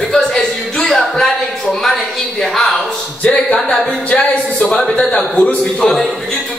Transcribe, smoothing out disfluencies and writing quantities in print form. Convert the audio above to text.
Because as you do your planning for money in the house, Je kanda bi jai si sokola bitata gurus fi jua. And then you begin to